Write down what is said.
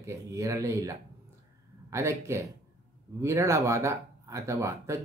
ಏರಲೇ ಇಲ್ಲ. ಅದಕ್ಕೆ ವಿರಳವಾದ ಅಥವಾ.